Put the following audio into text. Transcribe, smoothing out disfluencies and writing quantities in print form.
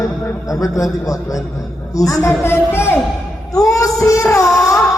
Number 20 po, 20. 2 Number 20. 20.